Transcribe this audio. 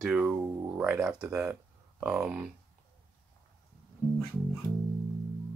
Do right after that.